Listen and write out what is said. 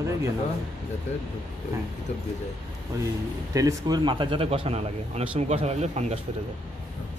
যাতে ভিতর দিয়ে যায়, ওই টেলিস্কোপের মাথা যাতে ঘষা না লাগে, অনেক সময় ঘষা লাগলে ফাঙ্গাস ফেটে যায়।